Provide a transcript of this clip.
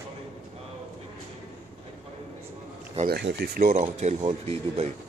هذا إحنا في فلورا هوتيل هون في دبي.